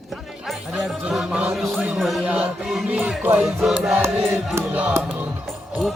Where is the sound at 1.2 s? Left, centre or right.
Right.